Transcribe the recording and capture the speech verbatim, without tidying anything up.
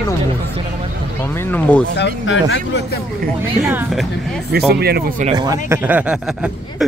Un bus. Omin un bus. Mi Zoom ya no funciona como antes.